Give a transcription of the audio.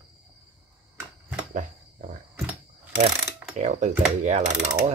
Đây các bạn ha, kéo từ từ ra là nổ.